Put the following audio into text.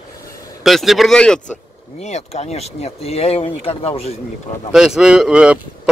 То есть не продается? Нет, конечно, нет. Я его никогда в жизни не продам. То есть вы